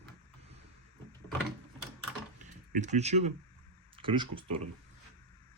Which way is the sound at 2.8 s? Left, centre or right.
Centre.